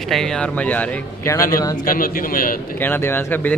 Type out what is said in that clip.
Time यार मजा आ रहे। कहना देवांश का गन होती तो मजा आता है। कहना देवांश का।